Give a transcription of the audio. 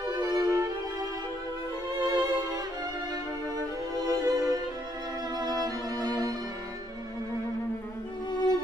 (no speech)